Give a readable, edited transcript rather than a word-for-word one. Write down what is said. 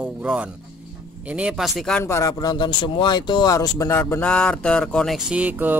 Ground. Ini pastikan para penonton semua itu harus benar-benar terkoneksi ke